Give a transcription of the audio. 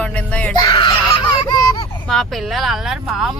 ఉండిందో ఏంటో ఈరోజు మా అమ్మ. మా పిల్లలు అల్లరి.